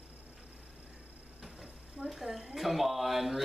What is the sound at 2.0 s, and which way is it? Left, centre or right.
Speech, centre.